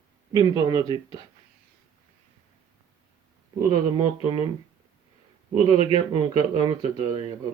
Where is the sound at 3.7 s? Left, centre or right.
Centre.